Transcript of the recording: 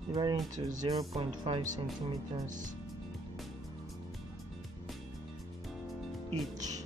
Dividing into 0.5 centimeters each.